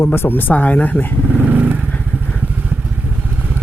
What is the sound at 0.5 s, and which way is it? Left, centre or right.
Speech, left.